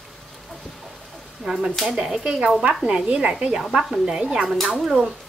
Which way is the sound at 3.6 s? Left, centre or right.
Centre.